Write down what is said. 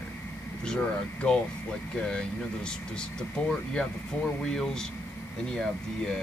Is there a Gulf, like, you know, those the four, you have the four wheels, then you have the